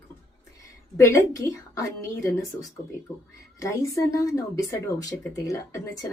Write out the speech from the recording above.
ಬೆಳಗ್ಗೆ ಆ ನೀರನ್ನು ಸೋಸ್ಕೋಬೇಕು. ರೈಸನ್ನು ನಾವು ಬಿಸಾಡುವ ಅವಶ್ಯಕತೆ ಇಲ್ಲ, ಅದನ್ನ ಚೆನ್ನಾಗಿ.